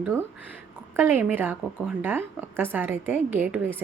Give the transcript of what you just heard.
కుక్కలు ఏమీ రాకోకుండా ఒక్కసారి అయితే గేటు వేసే.